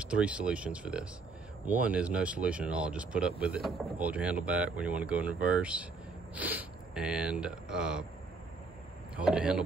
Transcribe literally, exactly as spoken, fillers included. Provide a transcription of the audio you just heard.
Three solutions for this. One is no solution at all. Just put up with it. Hold your handle back when you want to go in reverse, and uh, hold your handle.